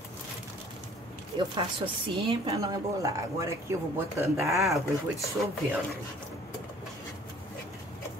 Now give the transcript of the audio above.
Eu faço assim pra não embolar. Agora aqui eu vou botando a água e vou dissolvendo.